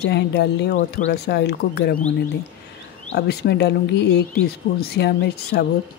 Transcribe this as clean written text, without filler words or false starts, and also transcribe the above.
चाहें डाल लें और थोड़ा सा ऑयल को गर्म होने दें। अब इसमें डालूँगी 1 टीस्पून स्याह मिर्च साबुत।